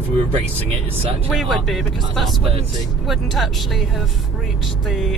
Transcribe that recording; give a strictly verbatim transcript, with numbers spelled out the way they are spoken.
If we were racing it as such. We would be, because the bus wouldn't, wouldn't actually have reached the